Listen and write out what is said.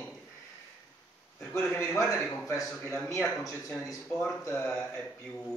Per quello che mi riguarda vi confesso che la mia concezione di sport è più